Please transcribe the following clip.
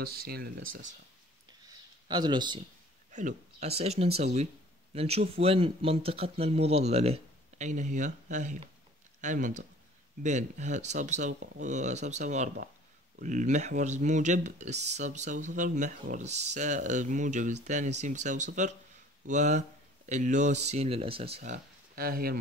س للأساس ها. هذا لو س. حلو. هسه ايش بدنا نسوي؟ بدنا نشوف وين منطقتنا المظللة، أين هي؟ ها هي، هاي المنطقة بين ص بيساوي 4 والمحور الموجب الص بيساوي 0، المحور الموجب الثاني س بيساوي 0، واللو س للأساس ها. ها هي.